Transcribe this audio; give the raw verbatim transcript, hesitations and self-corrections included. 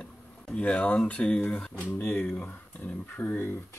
Yeah, on to the new and improved.